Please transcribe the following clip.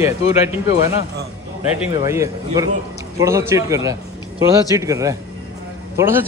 है तो राइटिंग पे हुआ है ना, राइटिंग पे भाई है, पर थोड़ा सा चीट कर रहा है, थोड़ा सा चीट कर रहा है, थोड़ा सा।